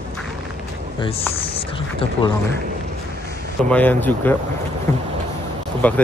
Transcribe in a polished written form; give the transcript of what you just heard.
Guys, sekarang kita pulang ya. Lumayan juga. Kebaktian.